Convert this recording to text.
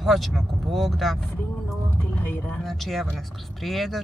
Hoćemo ako Bog da. Sving nå til høyre. Znači, evo nas kroz prijedor.